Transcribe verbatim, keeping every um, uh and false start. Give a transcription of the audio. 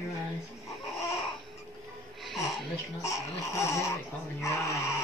Your eyes. Let's not, let's not have it caught in your eyes.